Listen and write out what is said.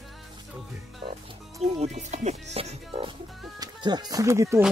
오케이. 어디 갔어? 자, 수조기 또.